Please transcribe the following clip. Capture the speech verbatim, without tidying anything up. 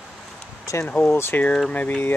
ten holes here, maybe.